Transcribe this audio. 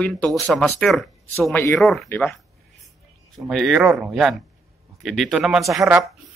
2 sa master. So may error, di ba? So may error, oh, yan. Okay, dito naman sa harap.